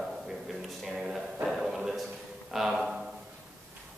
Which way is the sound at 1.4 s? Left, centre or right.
Centre.